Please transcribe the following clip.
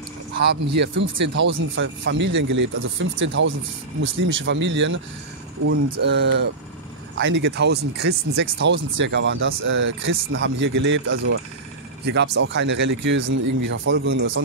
Haben hier 15.000 Familien gelebt, also 15.000 muslimische Familien und einige tausend Christen, 6.000 circa waren das, Christen haben hier gelebt, also hier gab es auch keine religiösen irgendwie Verfolgungen oder sonst.